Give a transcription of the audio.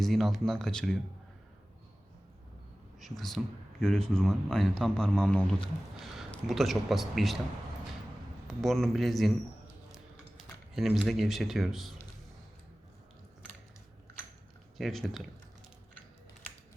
Bileziğin altından kaçırıyor. Şu kısım görüyorsunuz umarım. Aynen tam parmağımın olduğu taraf. Bu da çok basit bir işlem. Bu borunun bileziğini elimizle gevşetiyoruz. Gevşetelim.